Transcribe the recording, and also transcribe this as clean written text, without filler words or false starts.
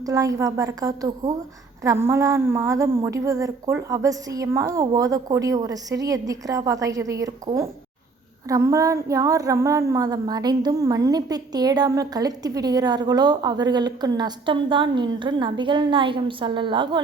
வரஹ்மத்துல்லாஹி வபரகாத்துஹு. ரமலான் மாதம் முடிவதற்குள் அவசியமாக ஓதக்கூடிய ஒரு சிறிய திக்ராவாக தான் இது இருக்கும். யார் ரமலான் மாதம் அடைந்தும் மன்னிப்பை தேடாமல் கழித்து விடுகிறார்களோ அவர்களுக்கு நஷ்டம்தான் என்று நபிகள் நாயகம் ஸல்லல்லாஹு.